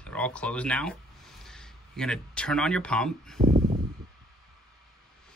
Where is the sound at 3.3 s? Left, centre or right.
Right.